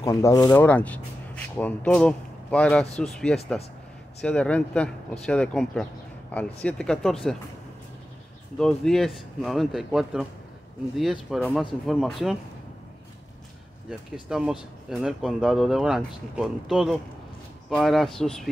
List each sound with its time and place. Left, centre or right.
0.0 s speech: centre
8.5 s speech: centre
14.3 s speech: centre